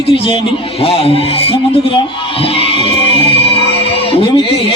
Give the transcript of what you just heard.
Mimicry చేయండి. నువ్వు ముందుకు రా. మిమిక్రీ.